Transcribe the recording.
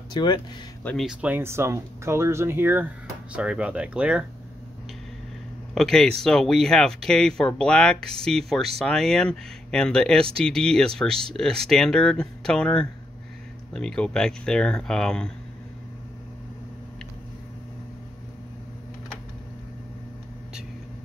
To it. Let me explain some colors in here. Sorry about that glare. Okay, so we have K for black, C for cyan, and the STD is for standard toner. Let me go back there.